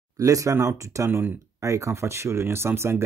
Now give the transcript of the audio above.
Let's learn how to turn on iComfort Shield on your Samsung